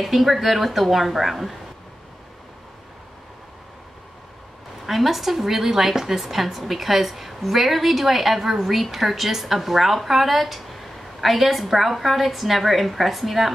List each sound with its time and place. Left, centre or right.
0.0 s a woman's voice: centre
4.8 s a woman's voice: centre